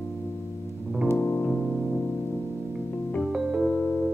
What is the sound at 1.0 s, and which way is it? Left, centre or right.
Music, left.